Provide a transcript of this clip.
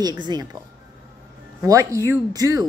Example. What you do.